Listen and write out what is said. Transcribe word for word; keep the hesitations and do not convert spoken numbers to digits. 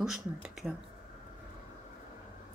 Воздушную петлю.